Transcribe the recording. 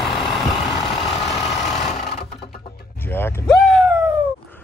Jack and Woo!